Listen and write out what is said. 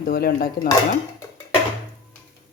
ഇതുപോലെ ഉണ്ടാക്കി നോക്കണം.